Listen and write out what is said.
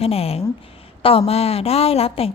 ขนง ต่อมาได้รับแต่ง